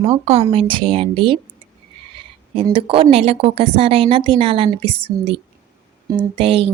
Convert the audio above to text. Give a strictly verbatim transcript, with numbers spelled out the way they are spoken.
Comment చేయండి. ఎందుకో నెలకు ఒకసారైనా తినాలనిపిస్తుంది అంతే.